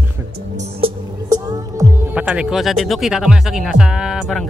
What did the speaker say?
Patalikod sa dito kita taman sa gina sa barangay.